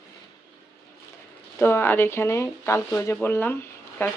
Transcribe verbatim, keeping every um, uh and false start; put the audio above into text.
তো আর এখানে কালকে ওই যে বললাম, কালকে।